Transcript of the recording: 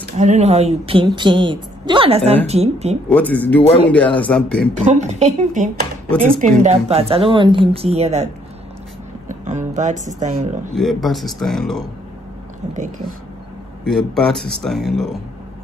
I don't know how you pin pin it. Do you understand pin pin? What is do? Why won't they understand pin pin? Pin pin. pin What is pin that part? I don't want him to hear that. I'm bad sister-in-law. You're a bad sister-in-law. I beg you. You're a bad sister-in-law.